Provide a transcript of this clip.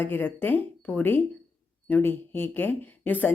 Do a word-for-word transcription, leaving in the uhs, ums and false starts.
ಆಗಿರುತ್ತೆ ಪೂರಿ. ನೋಡಿ, ಹೀಗೆ ನೀವು.